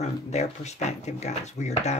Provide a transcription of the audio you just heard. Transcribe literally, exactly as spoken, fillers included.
From their perspective, guys, we are diving.